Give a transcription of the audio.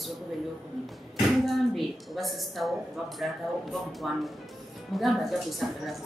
Esooka oba eryokubiri, mugambe oba sister wo oba brother wo oba mukwano gwo, mugambe ajja kusa akadagala.